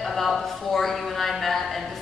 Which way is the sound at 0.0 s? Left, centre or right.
Centre.